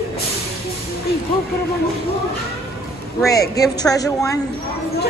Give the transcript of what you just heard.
Red, give Treasure one.